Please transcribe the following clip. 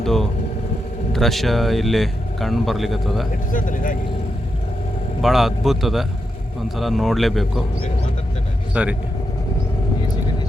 ಒಂದು ದೃಶ್ಯ ಇಲ್ಲಿ ಕಂಡು ಬರ್ಲಿಕತ್ತದ. ಭಾಳ ಅದ್ಭುತದ, ಒಂದ್ಸಲ ನೋಡಲೇಬೇಕು. ಸರಿ.